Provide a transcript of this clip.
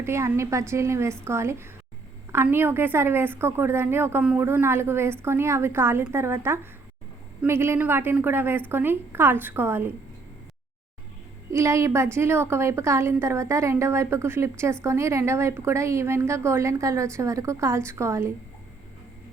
అన్ని బజ్జీలని వేసుకోవాలి. అన్నీ ఒకేసారి వేసుకోకూడదండి. ఒక 3-4 వేసుకొని అవి కాలిన తర్వాత మిగిలిన వాటిని కూడా వేసుకొని కాల్చుకోవాలి. ఇలా ఈ బజ్జీలు ఒకవైపు కాలిన తర్వాత రెండో వైపుకు ఫ్లిప్ చేసుకొని రెండో వైపు కూడా ఈవెన్గా గోల్డెన్ కలర్ వచ్చే వరకు కాల్చుకోవాలి.